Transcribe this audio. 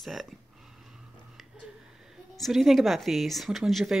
Set. So what do you think about these? Which one's your favorite?